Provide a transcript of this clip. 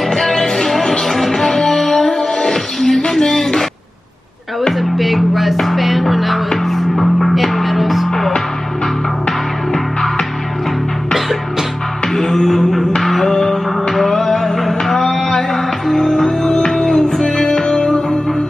I was a big Russ fan when I was in middle school. You know what I do for you.